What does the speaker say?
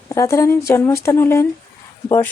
রাধারানীর জন্মস্থান হলেন।